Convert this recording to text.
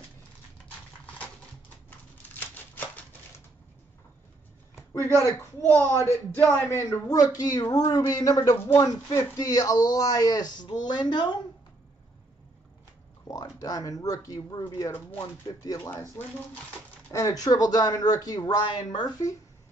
We've got a quad diamond rookie ruby, number to 150, Elias Lindholm. Quad diamond rookie ruby out of 150, Elias Lindholm. And a triple diamond rookie, Ryan Murphy.